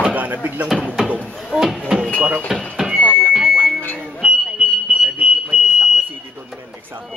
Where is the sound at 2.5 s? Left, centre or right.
Centre.